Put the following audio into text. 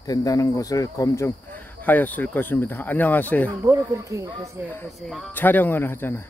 된다는 것을 검증하였을 것입니다. 안녕하세요. 뭐를 그렇게 보세요? 촬영을 하잖아요.